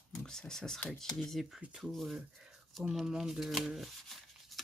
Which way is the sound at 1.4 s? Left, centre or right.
Centre.